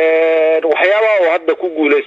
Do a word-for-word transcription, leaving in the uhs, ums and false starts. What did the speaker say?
Waxyaabaha uu hadda ku guuleysta.